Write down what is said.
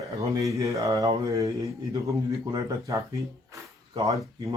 এখন এই যে এইরকম যদি কোনো একটা চাকরি কাজ কিংবা।